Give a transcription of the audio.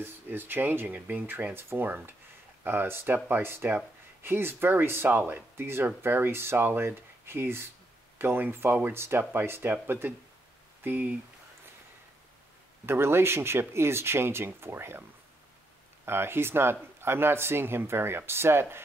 Is changing and being transformed step by step. He's very solid. These are very solid. He's going forward step by step, but the relationship is changing for him. He's not, I'm not seeing him very upset.